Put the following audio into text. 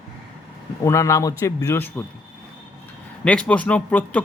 ওনার নাম হচ্ছে বৃহস্পতি। নেক্সট প্রশ্ন, প্রত্যক্ষ।